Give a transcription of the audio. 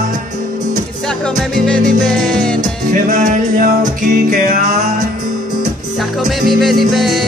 Chissà come mi vedi bene. Che begli occhi che hai. Chissà come mi vedi bene.